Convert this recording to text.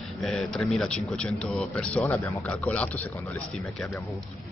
3.500 persone abbiamo calcolato secondo le stime che abbiamo.